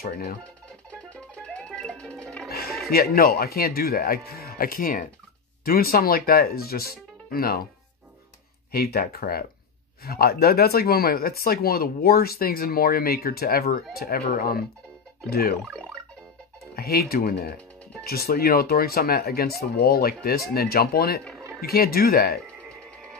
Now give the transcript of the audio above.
Right now. Yeah, no, I can't do that. I can't. Doing something like that is just, no. Hate that crap. That's like one of my, that's like one of the worst things in Mario Maker to ever do. I hate doing that. Just, you know, throwing something against the wall like this and then jump on it. You can't do that.